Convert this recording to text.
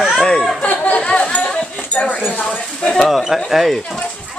Hey. Hey.